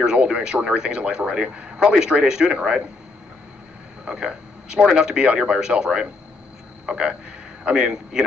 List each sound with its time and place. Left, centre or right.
0.2 s speech: centre
4.0 s speech: centre